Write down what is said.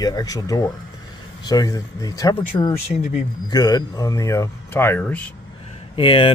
Actual door. So the temperature seemed to be good on the tires, and